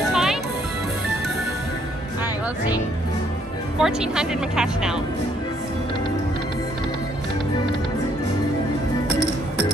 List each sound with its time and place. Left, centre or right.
0.1 s music: centre
3.8 s speech: centre
9.1 s music: left